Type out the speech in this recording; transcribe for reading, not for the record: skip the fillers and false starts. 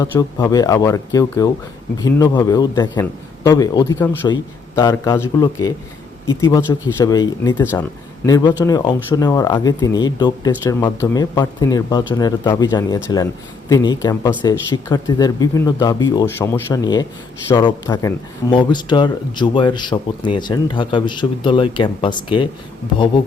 ইতিবাচকভাবে আবার কেউ কেউ ভিন্নভাবেও দেখেন। তবে অধিকাংশই তার কাজগুলোকে ইতিবাচক হিসেবেই নিতে চান। নির্বাচনে অংশ নেওয়ার আগে তিনি ডোপ টেস্টের মাধ্যমে প্রার্থী নির্বাচনের দাবি জানিয়েছিলেন। তিনি ক্যাম্পাসে শিক্ষার্থীদের বিভিন্ন দাবি ও সমস্যা নিয়ে সরব থাকেন। মবস্টার জুবায়ের শপথ নিয়েছেন ঢাকা বিশ্ববিদ্যালয় ক্যাম্পাসকে ভব।